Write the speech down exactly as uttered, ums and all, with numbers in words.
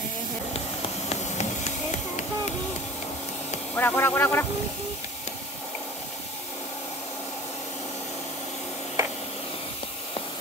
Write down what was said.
こらこらこらこら。